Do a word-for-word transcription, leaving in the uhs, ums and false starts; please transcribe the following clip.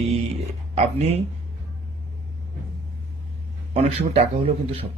আপনি অনেক সময় টাকা হলেও কিন্তু সব।